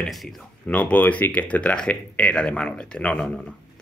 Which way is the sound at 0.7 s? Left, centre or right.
Centre.